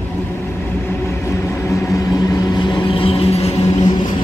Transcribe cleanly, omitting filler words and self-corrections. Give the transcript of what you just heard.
(no speech)